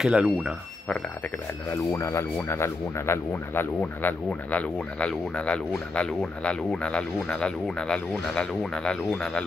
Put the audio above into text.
Che la luna, guardate che bella la luna, la luna, la luna, la luna, la luna, la luna, la luna, la luna, la luna, la luna, la luna, la luna, la luna, la luna, la luna, la luna, la.